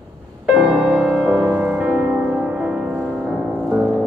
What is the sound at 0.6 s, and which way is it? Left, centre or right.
Music, centre.